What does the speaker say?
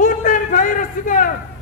못된 바이러스가.